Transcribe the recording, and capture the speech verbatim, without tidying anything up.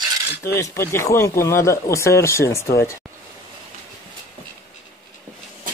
То есть потихоньку надо усовершенствовать.